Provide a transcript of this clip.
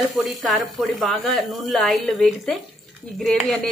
పొడి, కారపొడి బాగా నూనెలో ఆయిల్లో వేగితే ఈ గ్రేవీ అనేది.